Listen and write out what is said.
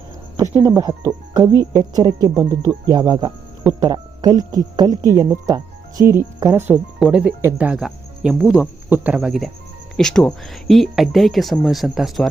ಪ್ರಶ್ನೆ ನಂಬರ್ 10, ಕವಿ ಎಚ್ಚರಕ್ಕೆ ಬಂದದ್ದು ಯಾವಾಗ? ಉತ್ತರ, ಕಲ್ಕಿ ಕಲ್ಕಿ ಎನ್ನುತ್ತಾ ಚೀರಿ ಕನಸು ಒಡೆದು ಎದ್ದಾಗ ಎಂಬುದು ಉತ್ತರವಾಗಿದೆ. ಇಷ್ಟು ಈ ಅಧ್ಯಾಯಕ್ಕೆ ಸಂಬಂಧಿಸಿದಂಥ.